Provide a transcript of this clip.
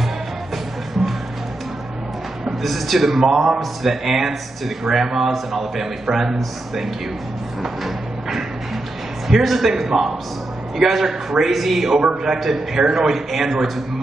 This is to the moms, to the aunts, to the grandmas, and all the family friends. Thank you. Here's the thing with moms. You guys are crazy, overprotective, paranoid androids with